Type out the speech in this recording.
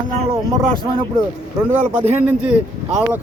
తెలంగాణలో ఉమ్మడి రాష్ట్రం అయినప్పుడు 2015 నుంచి వాళ్ళ.